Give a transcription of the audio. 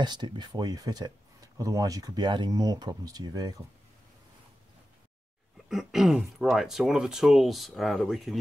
Test it before you fit it, otherwise you could be adding more problems to your vehicle. Right, so one of the tools that we can